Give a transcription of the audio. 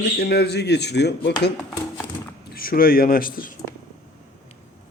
Enerjiyi geçiriyor. Bakın şuraya yanaştır.